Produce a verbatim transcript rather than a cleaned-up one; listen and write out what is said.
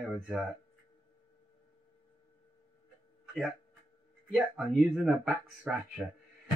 It was, uh, yeah, yeah, I'm using a back scratcher.